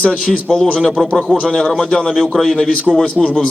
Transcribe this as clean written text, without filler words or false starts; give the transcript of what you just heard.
56 положення про проходження громадянами України військової служби в